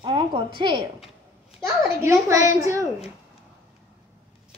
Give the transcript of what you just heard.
I'm gonna tell. You playing too.